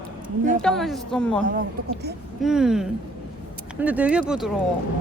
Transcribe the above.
진짜 맛있어, 엄마. 나랑 똑같아? 근데 되게 부드러워.